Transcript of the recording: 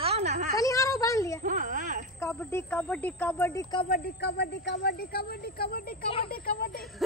आओ ना। हां कनी आरो बांध लिया। हां कबड्डी कबड्डी कबड्डी कबड्डी कबड्डी कबड्डी कबड्डी कबड्डी कबड्डी कबड्डी।